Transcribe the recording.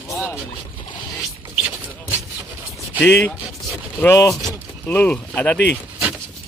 Ji, ro, lu, hati-hati.